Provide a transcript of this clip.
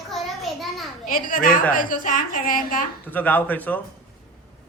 खरं वेदा नाव आहे. ए, तुझं गाव वेदा. खयचो सांग सगळ्यांका. तुझं गाव खयचो?